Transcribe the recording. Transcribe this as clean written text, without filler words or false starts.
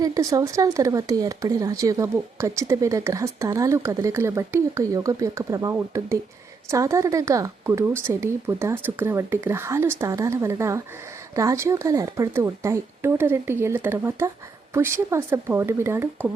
2 సంవత్సరాల తర్వాత ఏర్పడే రాజయోగము ఖచ్చితమైన గ్రహ స్థానాలు కదలికలు బట్టి యొక్క యోగం యొక్క ప్రభావం ఉంటుంది. సాధారణంగా గురు, శని, బుధ, శుక్ర వంటి గ్రహాలు స్థానాల వలన రాజయోగాలు ఏర్పడుతూ ఉంటాయి. 102 ఏళ్ల తర్వాత పుష్యమాసం పౌర్ణమి నాడు.